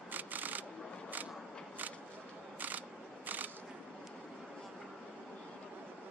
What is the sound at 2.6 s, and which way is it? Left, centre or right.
Camera, right.